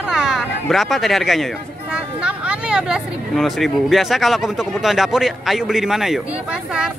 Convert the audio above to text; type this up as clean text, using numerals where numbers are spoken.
Berapa tadi harganya, yuk? 6 on 15.000. 15.000. Biasa kalau untuk kebutuhan dapur, Ayu beli di mana, yuk? Di pasar.